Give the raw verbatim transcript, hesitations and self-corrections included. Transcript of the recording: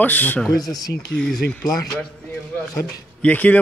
Uma coisa assim que exemplar, sabe? E aquele